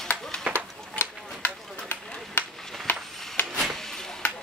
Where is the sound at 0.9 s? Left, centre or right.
Left.